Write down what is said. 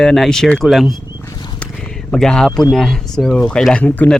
Na-share ko lang, maghahapon na. So kailangan ko na.